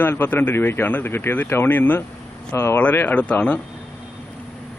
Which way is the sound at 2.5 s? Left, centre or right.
Left.